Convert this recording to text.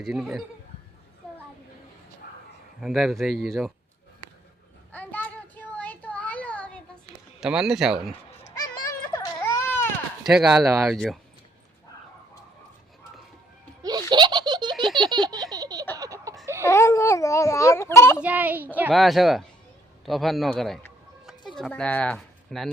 જીનુબેન, અંધારું થઈ ગયું જો. અંધારું થયું હોય તો હાલો હવે પછી. તમારે નથી આવવાનું? ઠેક, હાલો આવજો. બસ હવે તોફાન ન કરાય. આપણા નાનું.